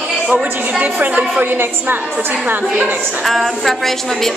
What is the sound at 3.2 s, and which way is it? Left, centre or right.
A woman's voice, centre.